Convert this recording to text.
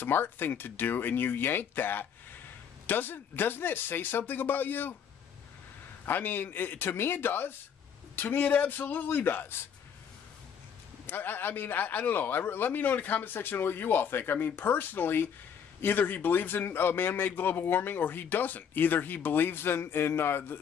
Smart thing to do, and you yank that, doesn't it say something about you? I mean, to me it does. To me it absolutely does. I mean, I don't know. Let me know in the comment section what you all think. I mean, personally, either he believes in man-made global warming or he doesn't. Either he believes in